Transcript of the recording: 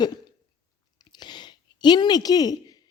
இன்னைக்கு.